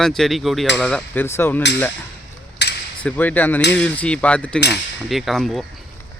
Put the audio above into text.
செடி கொடி அவ்வளோதான், பெருசாக ஒன்றும் இல்லை. சரி போயிட்டு அந்த நீர்வீழ்ச்சியை பார்த்துட்டுங்க அப்படியே கிளம்புவோம்.